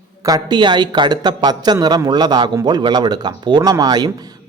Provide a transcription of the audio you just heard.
കട്ടിയായി കടുത്ത പച്ച നിറമുള്ളതാകുമ്പോൾ വിളവെടുക്കാം. പൂർണ്ണമായും